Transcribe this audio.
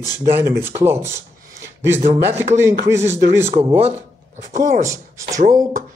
Dynamits, clots. This dramatically increases the risk of what? Of course, stroke.